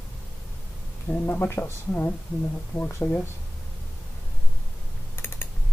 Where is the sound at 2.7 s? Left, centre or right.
Left.